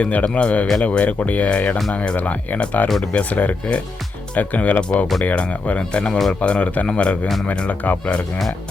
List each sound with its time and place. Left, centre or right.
0.0 s speech: left
4.8 s speech: left
7.7 s speech: left